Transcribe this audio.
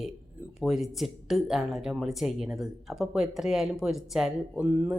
പൊരിച്ചിട്ട് ആണല്ലോ നമ്മൾ ചെയ്യണത്. അപ്പോൾ എത്രയായാലും പൊരിച്ചാൽ ഒന്ന്.